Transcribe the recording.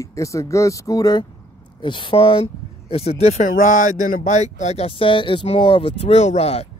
It's a good scooter. It's fun. It's a different ride than a bike. Like I said, it's more of a thrill ride.